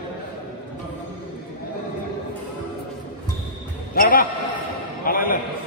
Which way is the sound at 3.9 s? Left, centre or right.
Left.